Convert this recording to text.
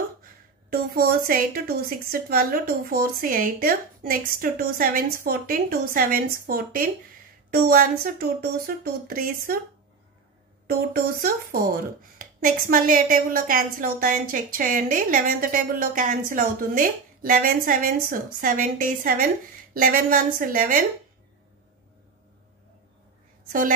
2 4s 8, 2 6 12, 2 4s 8. Next 2 sevens 14, 2 sevens 14, 2 ones, 2 twos, 2 threes, 2 twos 4. Next మళ్ళీ ఏ టేబుల్లో cancel అవుతాయని check చేయండి. 11th టేబుల్లో cancel అవుతుంది. 11 sevens 77, 11 ones 11. So.